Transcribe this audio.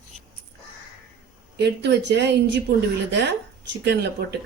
எடுத்து வச்ச இஞ்சி பூண்டு விழுத சிக்கனில் போட்டு.